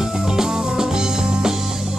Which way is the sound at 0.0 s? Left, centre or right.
Centre.